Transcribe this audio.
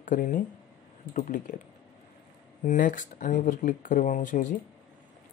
કરીને duplicate. Next આની ઉપર ક્લિક કરવાનું છે હજી.